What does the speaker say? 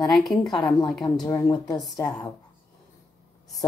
Then I can cut them like I'm doing with this dough. So.